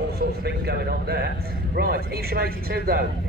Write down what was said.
All sorts of things going on there. Right, Evesham 82 though.